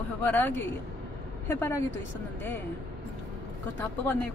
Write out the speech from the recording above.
해바라기도 있었는데 그거 다 뽑아내고.